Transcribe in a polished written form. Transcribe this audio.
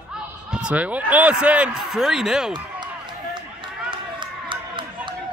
So, oh, it's in! 3-0.